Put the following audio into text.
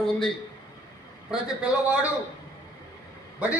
ఉంది. ప్రతి పిల్లవాడు బడి.